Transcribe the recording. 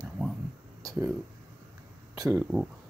1, 2, 2.